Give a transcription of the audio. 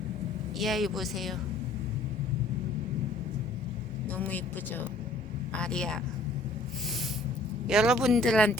이 아이 보세요. 너무 이쁘죠? 아리아. 여러분들한테.